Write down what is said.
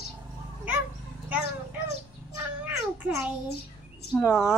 ต้องไข่ เหรอ